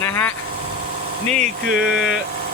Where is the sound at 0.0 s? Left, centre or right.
Centre.